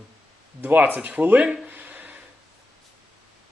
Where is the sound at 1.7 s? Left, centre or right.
Right.